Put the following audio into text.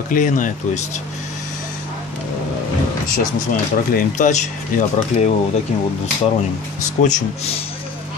Проклеенная, то есть сейчас мы с вами проклеим тач. Я проклеиваю вот таким вот двусторонним скотчем.